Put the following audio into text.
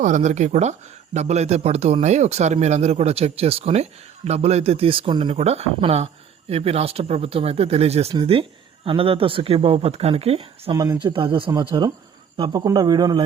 వారందరికీ కూడా డబ్బులు అయితే పడుతూ ఉన్నాయి. ఒకసారి మీరందరూ కూడా చెక్ చేసుకొని డబ్బులు అయితే తీసుకోండి అని కూడా మన ఏపీ రాష్ట్ర ప్రభుత్వం అయితే తెలియజేసింది. అన్నదాత సుఖీభవ పథకానికి సంబంధించి తాజా సమాచారం. తప్పకుండా వీడియోను.